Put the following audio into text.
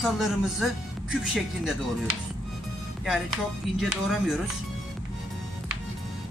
Salatalarımızı küp şeklinde doğruyoruz. Yani çok ince doğramıyoruz.